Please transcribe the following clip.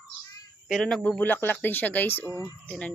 Pero nagbubulaklak din siya, guys, oh. Tinan.